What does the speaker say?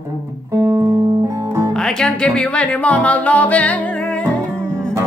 I can't give you any more my loving.